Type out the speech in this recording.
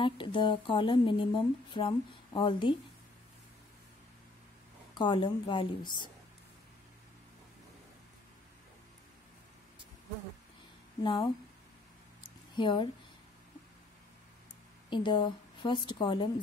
The column minimum from all the column values. Now here in the first column.